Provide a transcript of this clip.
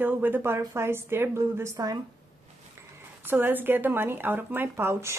Still with the butterflies, they're blue this time. So let's get the money out of my pouch.